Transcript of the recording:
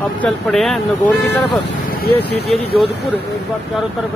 अब चल पड़े हैं नागौर की तरफ। ये सिटी है जी जोधपुर। एक बार चारों तरफ।